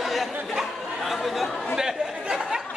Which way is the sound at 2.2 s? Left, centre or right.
Right.